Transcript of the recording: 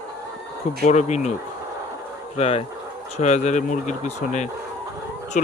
খুব বড় বিনিয়োগ, প্রায় 6000 মুরগির পিছনে।